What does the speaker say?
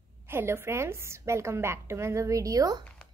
Hello friends, welcome back to another video.